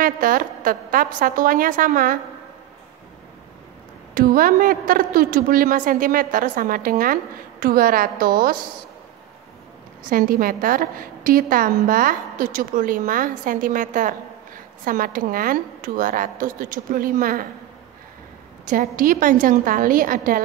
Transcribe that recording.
Meter tetap satuannya sama. 2 meter 75 cm sama dengan 200 cm ditambah 75 cm sama dengan 275. Jadi panjang tali adalah